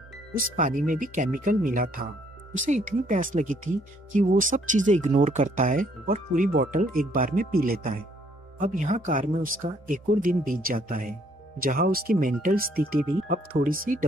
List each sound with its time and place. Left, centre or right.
0.4 s speech: right